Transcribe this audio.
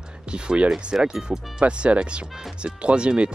qu'il faut y aller, c'est là qu'il faut passer à l'action. Cette troisième étape.